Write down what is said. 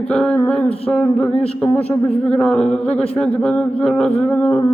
Mając lądowisko muszą być wygrane. Dlatego święty Bonawentura nazywa.